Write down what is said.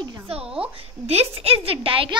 So this is the diagram.